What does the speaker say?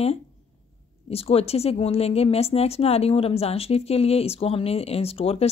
इसको अच्छे से गूंद लेंगे। मैं स्नैक्स बना रही हूँ रमज़ान शरीफ के लिए। इसको हमने स्टोर कर।